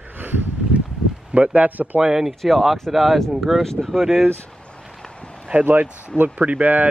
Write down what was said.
But that's the plan. You can see how oxidized and gross the hood is. Headlights look pretty bad.